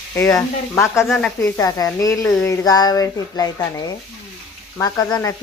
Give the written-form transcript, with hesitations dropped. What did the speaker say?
ఇక మొక్కజొన్న పీసాట నీళ్ళు ఇది కాబెడితే ఇట్లా అవుతాయి మొక్కజొన్న.